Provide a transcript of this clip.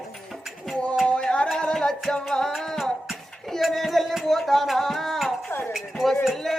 ఓ యారాల లచ్చమ్మ, ఇక నేను వెళ్ళిపోతానా ఓ చెల్లె.